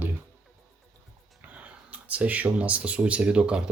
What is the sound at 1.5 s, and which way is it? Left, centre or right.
Speech, right.